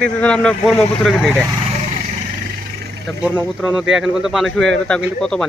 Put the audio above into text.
আপনার ব্রহ্মপুত্র কিন্তু এটা ব্রহ্মপুত্র নদী, এখন কিন্তু পানি শুয়ে গেছে, তাও কিন্তু কত পানি।